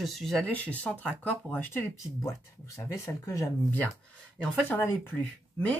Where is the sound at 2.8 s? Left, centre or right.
Left.